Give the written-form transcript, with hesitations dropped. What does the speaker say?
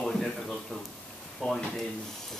Difficult to point in.